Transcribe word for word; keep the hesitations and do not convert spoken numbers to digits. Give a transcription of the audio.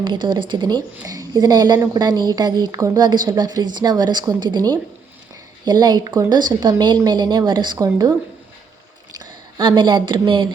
ನಿಮಗೆ ತೋರಿಸ್ತಿದ್ದೀನಿ. ಇದನ್ನು ಎಲ್ಲನೂ ಕೂಡ ನೀಟಾಗಿ ಇಟ್ಕೊಂಡು ಹಾಗೆ ಸ್ವಲ್ಪ ಫ್ರಿಜ್ನ ಒರೆಸ್ಕೊತಿದ್ದೀನಿ. ಎಲ್ಲ ಇಟ್ಕೊಂಡು ಸ್ವಲ್ಪ ಮೇಲ್ಮೇಲೆ ಒರೆಸ್ಕೊಂಡು ಆಮೇಲೆ ಅದ್ರ ಮೇಲೆ.